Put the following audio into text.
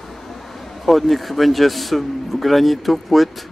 Chodnik będzie z granitu, płyt.